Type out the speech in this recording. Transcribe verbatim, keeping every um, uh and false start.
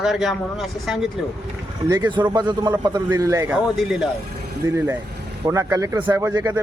माघार घ्या म्हणून असे सांगितले होते. लेखी स्वरूपाचं तुम्हाला पत्र दिलेलं आहे का? हो, दिलेलं आहे. दिलेलं आहे. पुन्हा कलेक्टर साहेबाचे का ते?